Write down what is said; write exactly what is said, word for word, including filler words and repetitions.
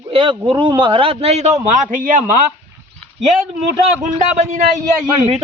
એ ગુરુ મહારાજ નહીં તો માં થઈ ગયા માં, એ જ મોટા ગુંડા બનીને આવી ગયા છે. પણ મેં.